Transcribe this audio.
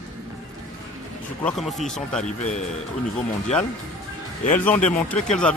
Je crois que nos filles sont arrivées au niveau mondial et elles ont démontré qu'elles avaient